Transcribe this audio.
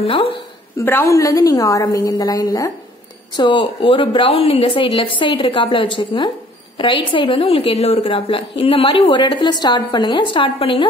ப்ரௌன்லேருந்து நீங்கள் ஆரம்பிங்க இந்த லைனில். ஸோ ஒரு ப்ரௌன் இந்த side left side இருக்காப்புல வச்சுக்கோங்க, ரைட் சைடு வந்து உங்களுக்கு எல்லோ இருக்கிறாப்புல. இந்த மாதிரி ஒரு இடத்துல ஸ்டார்ட் பண்ணுங்க. ஸ்டார்ட் பண்ணீங்கன்னா